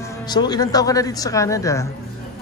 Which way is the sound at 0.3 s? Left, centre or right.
Centre.